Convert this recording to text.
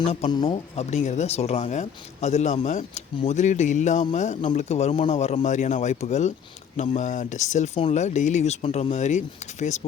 என்ன பண்ணணும் அப்படிங்கிறத சொல்கிறாங்க. அது இல்லாமல் முதலீடு இல்லாமல் நம்மளுக்கு வருமானம் வர்ற மாதிரியான வாய்ப்புகள், நம்ம செல்ஃபோனில் டெய்லி யூஸ் பண்ணுற மாதிரி ஃபேஸ்புக்.